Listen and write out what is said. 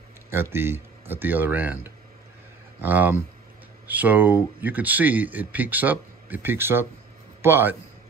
at the other end. So you could see it peaks up, but